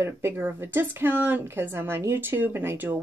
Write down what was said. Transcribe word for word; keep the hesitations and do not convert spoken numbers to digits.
bigger of a discount because I'm on YouTube and I do a